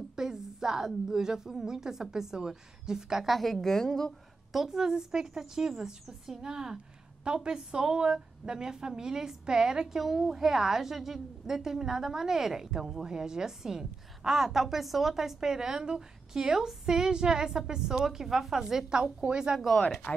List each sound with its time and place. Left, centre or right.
0.1 s a woman's voice: centre
3.3 s a woman's voice: centre
4.5 s a woman's voice: centre
20.1 s speech: left